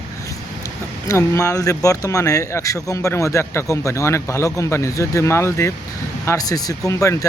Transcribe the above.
মালদ্বীপ বর্তমানে 100 কোম্পানির মধ্যে একটা কোম্পানি, অনেক ভালো কোম্পানি। যদি মালদ্বীপ আরসিসি কোম্পানিতে।